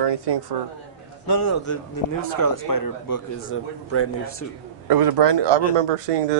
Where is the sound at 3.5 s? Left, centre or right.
Left.